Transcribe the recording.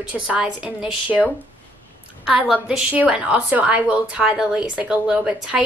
To size in this shoe. I love this shoe, and also I will tie the lace like a little bit tight.